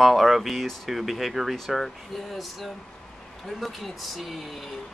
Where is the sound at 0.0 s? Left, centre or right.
Centre.